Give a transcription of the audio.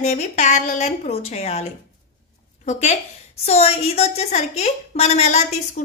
అనేవి ప్యారలల్ అని ప్రూవ్ చేయాలి. ఓకే, సో ఇది వచ్చేసరికి మనం ఎలా తీసుకుంటాం?